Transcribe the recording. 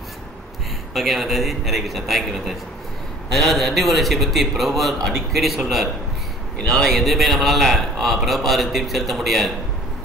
Okay Mataji, Hare Krishna. Thank you Mataji. அதனால் நன்றி உணர்ச்சியை பற்றி பிரபுபாதர் அடிக்கடி சொல்கிறார். என்னால் எதுவுமே நம்மளால் பிரபுபாதருக்கு திருப்பி செலுத்த முடியாது.